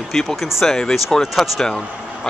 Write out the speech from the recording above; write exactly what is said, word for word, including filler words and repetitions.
People can say they scored a touchdown.